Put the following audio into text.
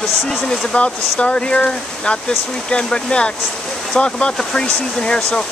The season is about to start here, not this weekend, but next. Talk about the preseason here so